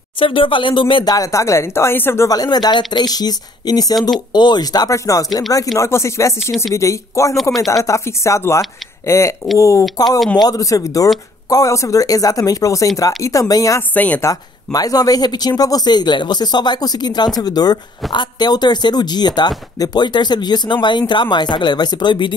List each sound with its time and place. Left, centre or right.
0.2 s speech: left
1.1 s speech: left
2.2 s speech: left
4.3 s speech: left
4.9 s speech: left
9.9 s speech: left
13.9 s a woman's voice: centre
14.2 s speech: left
18.1 s speech: left